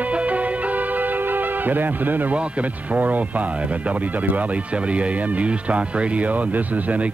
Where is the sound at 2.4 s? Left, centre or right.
Right.